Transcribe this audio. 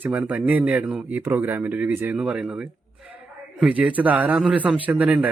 ചേച്ചിമാരും തന്നെയായിരുന്നു ഈ പ്രോഗ്രാമിന്റെ ഒരു വിജയം എന്ന് പറയുന്നത്. വിജയിച്ചത് ആരാന്നൊരു സംശയം തന്നെ ഉണ്ടായിരുന്നു.